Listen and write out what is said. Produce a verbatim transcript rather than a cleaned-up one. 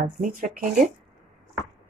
लाजमी रखेंगे।